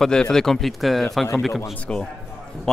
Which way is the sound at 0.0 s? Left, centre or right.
Centre.